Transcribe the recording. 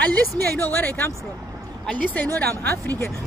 At least me, I know where I come from. At least I know that I'm African.